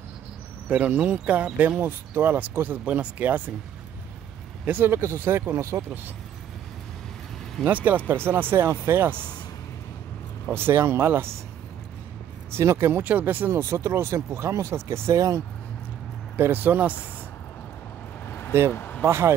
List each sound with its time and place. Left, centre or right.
0.7 s speech: right
1.8 s speech: right
4.6 s speech: right
7.6 s speech: right
10.5 s speech: right
12.6 s speech: right
13.2 s speech: right
13.5 s speech: right
16.3 s speech: right
18.2 s vehicle: left
18.7 s speech: left
19.0 s speech: right